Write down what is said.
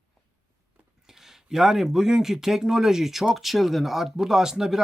Yani bugünkü teknoloji çok çılgın. Burada aslında biraz